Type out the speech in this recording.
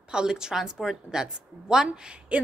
Public transport, that's one. In